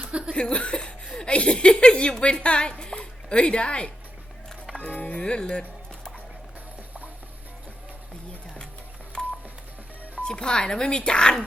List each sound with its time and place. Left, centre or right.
0.0 s laughter: right
0.3 s speech: left
4.9 s music: left
5.2 s speech: left
9.1 s telephone dialing: left
10.2 s speech: left